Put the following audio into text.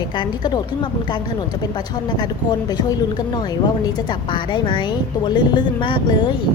การที่กระโดดขึ้นมาบนกลางถนนจะเป็นปลาช่อนนะคะ ทุกคนไปช่วยลุ้นกันหน่อยว่าวันนี้จะจับปลาได้ไหมตัวลื่นๆมากเลย